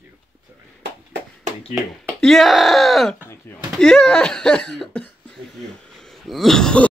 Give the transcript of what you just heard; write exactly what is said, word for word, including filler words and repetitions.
You. Sorry. Thank you. Thank you. Yeah! Thank you. Thank you. Yeah! Thank you. Thank you.